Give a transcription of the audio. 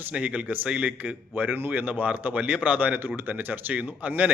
സ്നേഹികൾ ഗസയിലേക്ക് വരുന്നു എന്ന വാർത്ത വലിയ പ്രാധാന്യത്തോടുകൂടി തന്നെ ചർച്ച ചെയ്യുന്നു. അങ്ങനെ.